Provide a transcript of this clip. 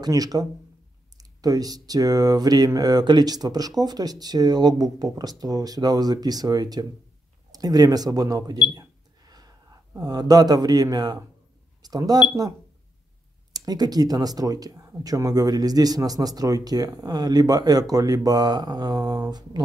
Книжка, то есть время, количество прыжков, то есть логбук попросту сюда вы записываете, и время свободного падения. Дата, время стандартно и какие-то настройки, о чем мы говорили. Здесь у нас настройки либо эко, либо